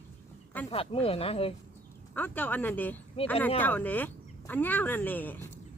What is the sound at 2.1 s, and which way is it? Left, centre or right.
Speech, centre.